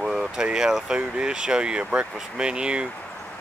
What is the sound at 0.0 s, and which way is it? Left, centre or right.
Speech, centre.